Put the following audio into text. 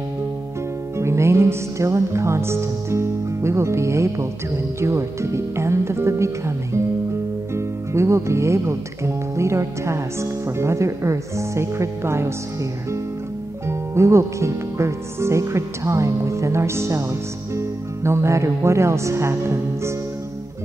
Remaining still and constant, we will be able to endure to the end of the becoming. We will be able to complete our task for Mother Earth's sacred biosphere. We will keep Earth's sacred time within ourselves, no matter what else happens.